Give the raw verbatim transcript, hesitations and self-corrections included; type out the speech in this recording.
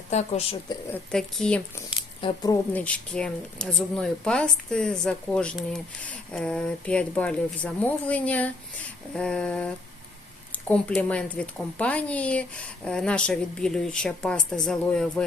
Також такі пробнички зубної пасти за кожні п'ять балів замовлення. Комплімент від компанії, наша відбілююча паста з алоє.